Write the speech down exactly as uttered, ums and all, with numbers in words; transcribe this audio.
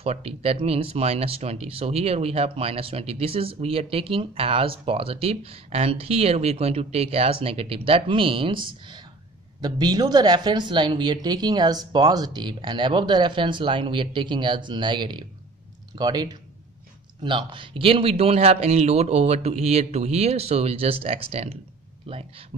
forty, that means minus twenty. So here we have minus twenty. This is we are taking as positive, and here we are going to take as negative. That means the below the reference line we are taking as positive, and above the reference line we are taking as negative. Got it? Now again we don't have any load over to here to here, so we'll just extend line.